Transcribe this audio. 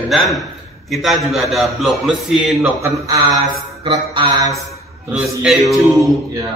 Dan kita juga ada blok mesin, noken as, krek as, terus ecu, ya.